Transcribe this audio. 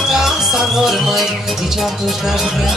Casa lor, măi, nici atunci n-aș vrea.